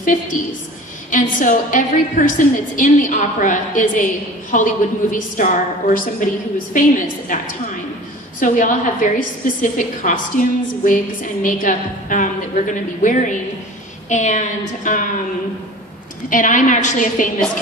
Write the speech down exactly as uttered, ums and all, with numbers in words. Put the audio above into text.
fifties. And so every person that's in the opera is a Hollywood movie star or somebody who was famous at that time. So we all have very specific costumes, wigs, and makeup um, that we're gonna be wearing. And, um, and I'm actually a famous